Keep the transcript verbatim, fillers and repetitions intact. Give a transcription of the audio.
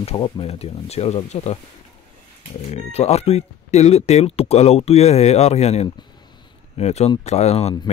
Tha khawp mai a tiang an chhiar zat zat a, chuan artui tel tel tuk alo tui a he ar hianin chuan tlai an.